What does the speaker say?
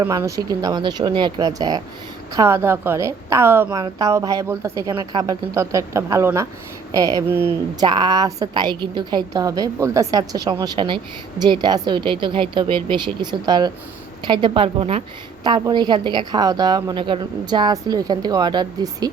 মানুষই কিন্তু আমাদের শনি আখড়া যায় খাওয়া দাওয়া করে। তাও ভাইয়া বলতেছে এখানে খাবার কিন্তু অত একটা ভালো না, যা আছে তাই কিন্তু খাইতে হবে। বলতেছে আচ্ছা সমস্যা নাই, যেটা আছে ওইটাই তো খাইতে হবে, এর বেশি কিছু তো আর খাইতে পারবো না। তারপরে এখান থেকে খাওয়া দাওয়া মনে করেন যা আসলো এখান থেকে অর্ডার দিছি।